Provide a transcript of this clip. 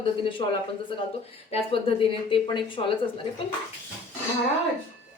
पद्धतीने शॉल आपण जसं घालतो त्याच पद्धतीने ते पण एक शॉलच असणार आहे. पण महाराज.